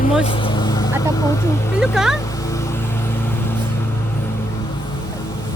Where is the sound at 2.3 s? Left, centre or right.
Centre.